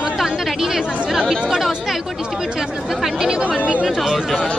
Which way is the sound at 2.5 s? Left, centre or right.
Centre.